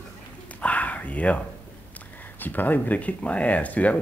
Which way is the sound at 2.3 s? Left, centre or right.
Left.